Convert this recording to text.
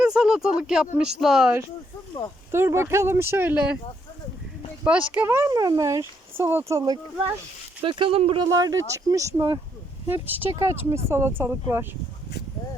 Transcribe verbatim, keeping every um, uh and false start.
Salatalık yapmışlar. Dur bakalım şöyle. Başka var mı Ömer? Salatalık. Var. Bakalım buralarda çıkmış mı? Hep çiçek açmış salatalıklar.